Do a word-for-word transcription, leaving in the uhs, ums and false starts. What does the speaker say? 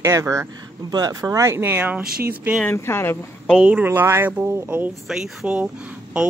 Ever. But for right now, she's been kind of old reliable, old faithful, old.